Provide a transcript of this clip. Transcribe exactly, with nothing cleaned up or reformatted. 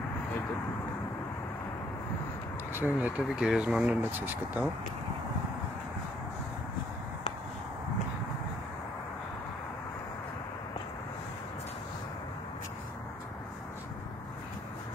Ասեն հետևի գերեզմաններն է ցույց կտամ։